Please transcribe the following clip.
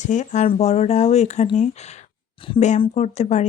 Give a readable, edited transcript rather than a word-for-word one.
আর বড়রাও এখানে ব্যায়াম করতে পারে।